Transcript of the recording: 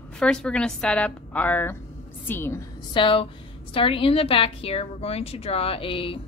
First, we're going to set up our scene. So starting in the back here, we're going to draw a